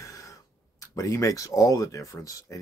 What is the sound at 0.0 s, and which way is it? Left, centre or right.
Speech, left.